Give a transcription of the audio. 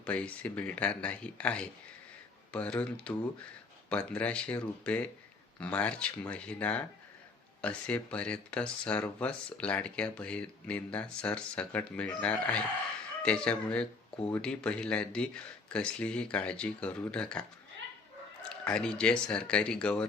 पैसे मिळणार नाही आहे, परंतु 1500 रुपये मार्च महिना असेपर्यंत सर्वच लाडक्या बहिणींना सरसकट मिळणार आहे. त्याच्यामुळे कोणी महिलांनी कसलीही काळजी करू नका. आणि जे सरकारी.